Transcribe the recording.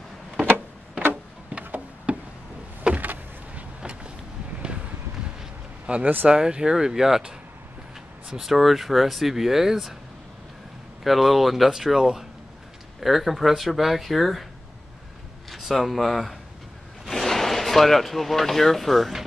On this side here we've got some storage for SCBAs. Got a little industrial air compressor back here. Some slide out toolboard here for